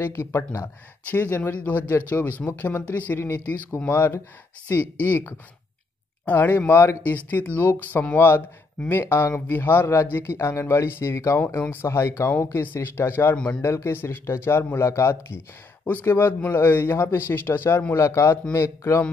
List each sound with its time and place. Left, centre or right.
0.0 s speech: left
0.4 s speech: left
1.0 s speech: left
12.6 s speech: left
15.8 s speech: left
17.9 s speech: left